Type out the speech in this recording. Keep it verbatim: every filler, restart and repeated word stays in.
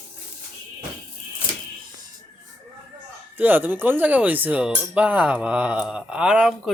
তুয়া, তুমি কোন জায়গায় বইছো? বাবা, আরাম।